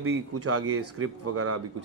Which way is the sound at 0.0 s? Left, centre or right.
Right.